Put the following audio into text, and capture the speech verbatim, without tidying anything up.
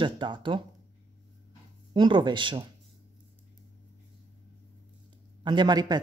Gettato, un rovescio. Andiamo a ripetere.